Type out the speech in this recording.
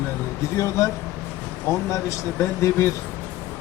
Gidiyorlar. Onlar işte belli bir